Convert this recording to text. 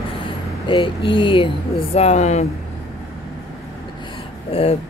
І за